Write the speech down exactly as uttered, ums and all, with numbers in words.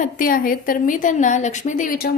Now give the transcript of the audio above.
हत्ती आहेत, तर मी त्यांना लक्ष्मी देवीच्या.